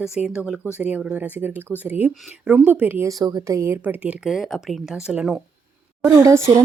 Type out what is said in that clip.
சேர்ந்தவங்களுக்கும் சரி, அவரோட ரசிகர்களுக்கும் சரி, ரொம்ப பெரிய சோகத்தை ஏற்படுத்தியிருக்கு அப்படின்னு தான் சொல்லணும். அவரோட சிறந்த